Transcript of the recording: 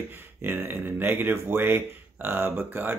in a negative way, but God